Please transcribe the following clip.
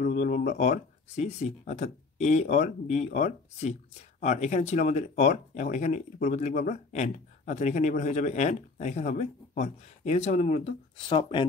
বলবো আমরা or C C, অর্থাৎ A or B or C. আর এখানে ছিল আমাদের অর, এখন এখানে পরিবর্তে লিখবো আমরা অ্যান্ড, অর্থাৎ এখানে এবার হয়ে যাবে অ্যান্ড, আর এখানে হবে অর। এই হচ্ছে আমাদের মূলত সফট অ্যান্ড।